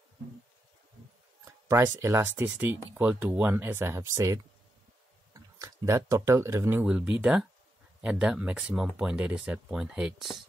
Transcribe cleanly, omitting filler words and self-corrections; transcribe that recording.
Price elasticity equal to 1, as I have said, the total revenue will be at the maximum point, that is at point H.